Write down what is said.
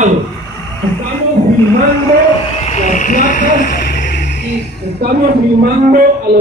Estamos filmando las placas y estamos filmando a los